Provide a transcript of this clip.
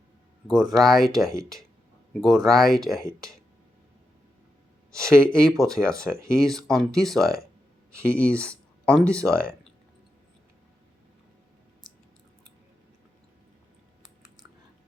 Go right ahead. Go right ahead. সে এই পথে আছে। He is on this way. He is on this way.